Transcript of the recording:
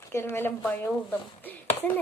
Kelimene bayıldım. Sen.